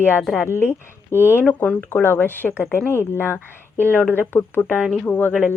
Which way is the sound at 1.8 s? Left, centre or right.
Left.